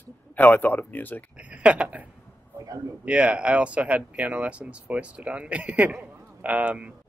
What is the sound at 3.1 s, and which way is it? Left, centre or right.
Speech, centre.